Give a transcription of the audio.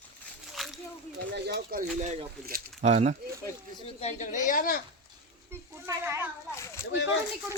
कल जाओ, कल हिलाएगा अपन. हा ना. पिशवीत त्यांच्याकडे या ना. इकडून इकडून.